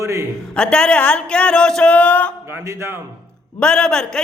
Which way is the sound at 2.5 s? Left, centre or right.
Right.